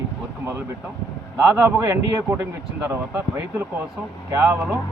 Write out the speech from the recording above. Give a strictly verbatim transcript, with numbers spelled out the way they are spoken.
Work మొదలుపెట్టాం. దాదాపుగా NDA కూటమి వచ్చిన తర్వాత రైతుల కోసం కేవలం.